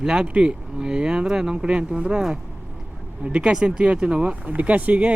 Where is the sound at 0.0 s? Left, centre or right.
Centre.